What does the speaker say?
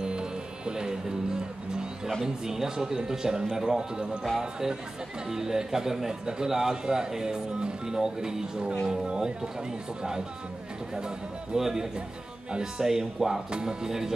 Quelle della benzina, solo che dentro c'era il Merlotto da una parte, il Cabernet da quell'altra e un Pinot grigio o un Tokai, un Tokai da un'altra parte. Voleva dire che alle 6:15 di mattina eri già